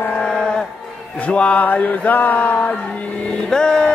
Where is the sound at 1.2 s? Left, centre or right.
Centre.